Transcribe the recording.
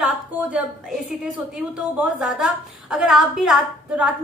रात को जब एसी ते सोती हूँ तो बहुत ज्यादा, अगर आप भी रात।